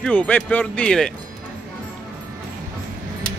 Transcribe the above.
Più Peppe Ordile.